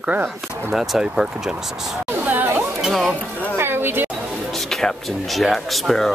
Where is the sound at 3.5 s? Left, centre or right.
Right.